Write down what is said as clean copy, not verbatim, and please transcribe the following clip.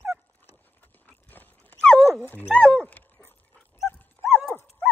Yeah.